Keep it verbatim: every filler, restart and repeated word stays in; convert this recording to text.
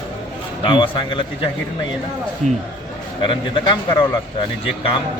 दावा सांगायला ती जाहीर नाही आहे ना, कारण तिथं काम करावं लागतं आणि जे काम.